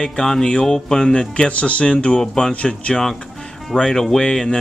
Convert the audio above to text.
On the open, it gets us into a bunch of junk right away, and then.